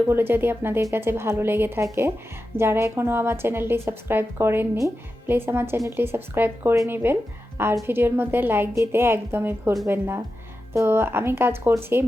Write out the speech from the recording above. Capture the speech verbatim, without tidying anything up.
ভিডিওগুলো যদি আপনাদের কাছে ভালো লেগে থাকে, যারা এখনও আমার চ্যানেলটি সাবস্ক্রাইব করেননি, প্লিজ আমার চ্যানেলটি সাবস্ক্রাইব করে নেবেন আর ভিডিওর মধ্যে লাইক দিতে একদমই ভুলবেন না। তো আমি কাজ করছি।